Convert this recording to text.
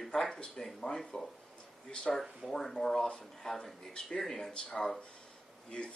You practice being mindful, you start more and more often having the experience of you.